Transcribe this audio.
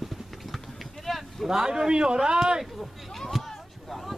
Hraj, Domino, hraj!